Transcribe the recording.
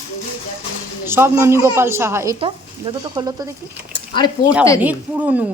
সব ননীগোপাল সাহা। এটা দেখো তো, খোলো তো দেখি। আরে পড়তে অনেক পুরনো।